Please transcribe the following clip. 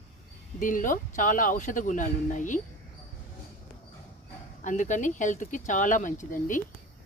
దీనిలో చాలా ఔషధ గుణాలు ఉన్నాయి, అందుకని హెల్త్కి చాలా మంచిదండి.